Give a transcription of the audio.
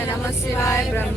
నమ శివాయ. బ్రహ్మ.